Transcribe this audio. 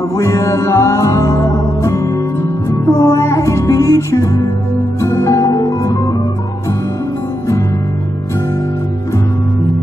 Will always be true.